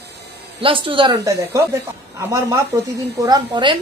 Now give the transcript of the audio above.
Last উদাহরণটা দেখো, দেখো আমার মা প্রতিদিন কোরআন পড়েন।